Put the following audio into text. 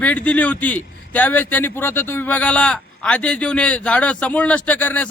भेट दिली होती. त्यावेळेस त्यांनी पुरातत्व विभागाला आदेश देऊन हे झाडं समूळ नष्ट करण्यास.